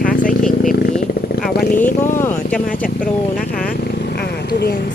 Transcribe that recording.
ไซส์เข่งแบบนี้วันนี้ก็จะมาจัดโปรนะคะ ทุเรียน